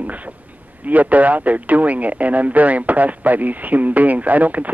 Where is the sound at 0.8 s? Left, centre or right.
Right.